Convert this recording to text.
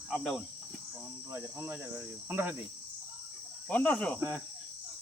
Up down. 15,000, 15,000 করে দিও। 1500 দিই, 1500। হ্যাঁ।